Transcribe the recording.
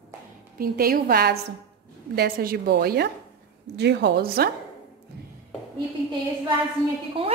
Pintei o vaso dessa jiboia de rosa. E pintei esse vasinho aqui com